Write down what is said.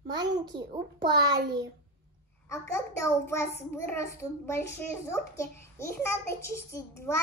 Маленькие упали. А когда у вас вырастут большие зубки, их надо чистить два.